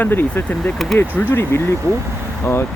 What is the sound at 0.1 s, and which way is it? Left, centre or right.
Speech, left.